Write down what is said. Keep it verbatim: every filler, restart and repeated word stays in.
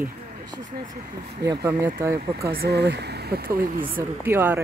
шістнадцять тисяч. Я пам'ятаю, показували по телевізору. Піари.